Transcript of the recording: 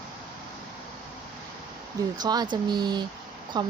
หรือเขาอาจจะมีความ